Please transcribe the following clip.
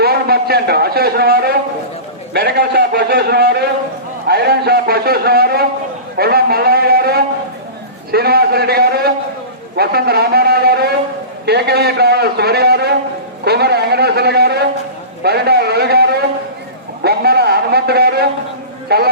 Gold merchant association వారు, medical shop association వారు, iron shop association వారు, పొల్లం మల్లయ్య గారు, శ్రీనివాసరెడ్డి గారు, వసంత రామారావు గారు, కేకేఈ ట్రావెల్స్ వరి గారు, కుమర వెంకటేశ్వర గారు, పరిటాల రవి గారు, బొమ్మల హనుమంత్ గారు, చల్ల.